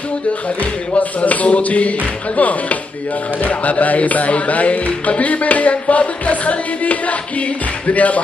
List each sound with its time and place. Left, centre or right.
0.9 s speech: left